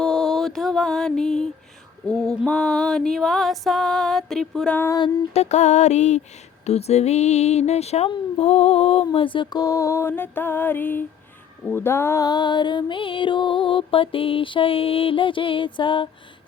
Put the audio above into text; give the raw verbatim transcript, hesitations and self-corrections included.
बोधवाणी. उमा निवासा त्रिपुरांतकारी, तुजवीन शंभो मज कोण तारी. उदार मेरुपती शैलजेचा.